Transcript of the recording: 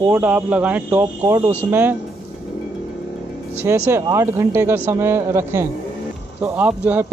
Code आप लगाएं, top code, उसमें 6 से 8 घंटे का समय रखें तो आप जो है।